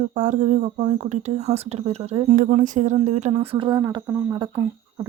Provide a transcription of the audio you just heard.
பார்கவியும் அப்பாவையும் கூட்டிகிட்டு ஹாஸ்பிட்டல் போயிடுவார். இங்கே குணசேகரன் இந்த வீட்டில் நான் சொல்கிறதா நடக்கணும் நடக்கும்.